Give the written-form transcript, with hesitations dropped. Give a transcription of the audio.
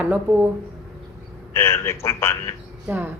เนาะปู่ เออ เลขความฝัน จ้า